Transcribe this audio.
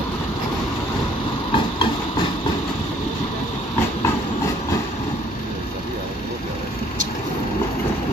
Nie, zabija, ale nie lubię, ale.